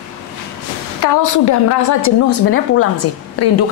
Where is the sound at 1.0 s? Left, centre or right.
Left.